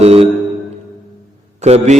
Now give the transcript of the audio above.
Kabir.